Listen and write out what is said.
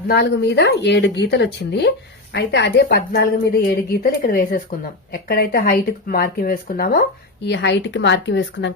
14 మీద 7 గీతలు వచ్చింది. అయితే అదే 14 మీద 7 గీతలు ఇక్కడ వేసేసుకుందాం. ఎక్కడైతే హైట్ కి మార్కింగ్ వేసుకున్నామో ఈ హైట్ కి మార్కింగ్ వేసుకున్నాం.